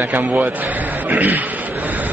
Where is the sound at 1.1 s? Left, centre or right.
Right.